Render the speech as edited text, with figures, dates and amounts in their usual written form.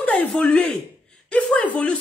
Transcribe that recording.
A évolué. Il faut évoluer.